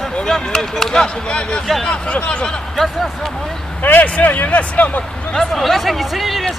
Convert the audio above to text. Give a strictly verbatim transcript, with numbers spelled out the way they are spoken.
Sinan bizde bizde Sinan. Gel. Gel Sinan Sinan bana. Hey Sinan yerine Sinan bak. Ver bana. Sen gitsene ileriye.